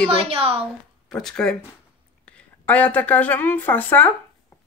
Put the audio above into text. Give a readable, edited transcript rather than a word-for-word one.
Počkaj. A ja taká, že fasa.